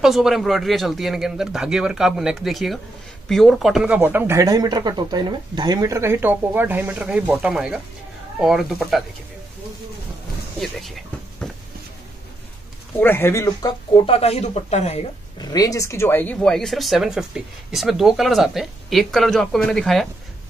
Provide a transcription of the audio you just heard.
Over embroidery चलती है इनके अंदर, धागे वर्क आप नेक देखिएगा, प्योर कॉटन का bottom, 2.5-2.5 metre cut होता है इनमें, 2.5 मीटर का ही टॉप होगा, 2.5 मीटर का ही बॉटम आएगा। और दुपट्टा देखिए, ये देखिए पूरा हैवी लुक का कोटा का ही दुपट्टा रहेगा। रेंज इसकी जो आएगी वो आएगी सिर्फ 750। इसमें दो कलर्स आते हैं, एक कलर जो आपको मैंने दिखाया।